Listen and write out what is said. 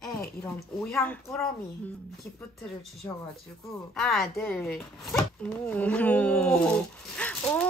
이런 오향 꾸러미 gift를 주셔가지고 하나, 둘, 셋! 오. 오.